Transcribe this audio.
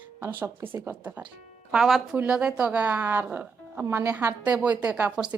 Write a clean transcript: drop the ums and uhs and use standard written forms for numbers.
মানে সব কিছুই করতে পারি। পাওয়াত ফুললে যাইতো আর মানে হাঁটতে বইতে কাপড়।